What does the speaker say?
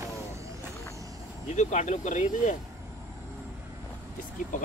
ये तो काटने कर रही है तुझे, इसकी पकड़।